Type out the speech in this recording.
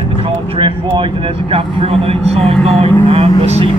The car drift wide and there's a gap through on the inside line, and the C.